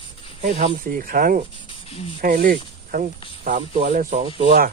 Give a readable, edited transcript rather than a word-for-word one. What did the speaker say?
ให้ทำ4 ครั้ง ให้เลขทั้ง3 ตัวและ2 ตัว